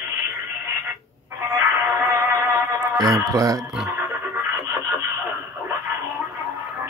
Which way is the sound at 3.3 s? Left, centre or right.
Right.